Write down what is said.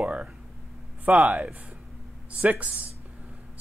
5, 6,